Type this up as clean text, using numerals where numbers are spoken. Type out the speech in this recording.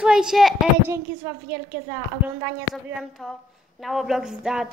Słuchajcie, dzięki za wielkie za oglądanie. Zrobiłem to na Roblox.